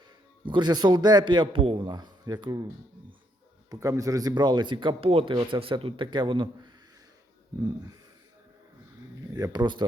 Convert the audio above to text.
Ну, коротше, солдепія повна. Як, поки ми розібрали ці капоти, оце все тут таке воно. Я просто.